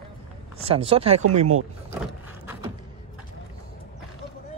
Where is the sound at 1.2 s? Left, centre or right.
Right.